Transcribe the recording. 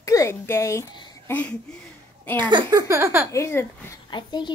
Good day. And I think.